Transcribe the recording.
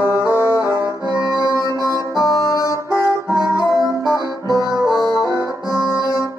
(no speech)